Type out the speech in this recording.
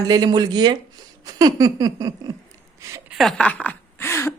आणलेली मुलगी आहे.